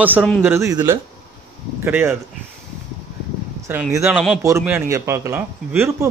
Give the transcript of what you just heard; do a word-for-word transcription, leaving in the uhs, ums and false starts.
அவசரம்ங்கிறது இதில் கிடையாது. சரிங்க, நிதானமாக பொறுமையாக நீங்கள் பார்க்கலாம். விருப்பம்.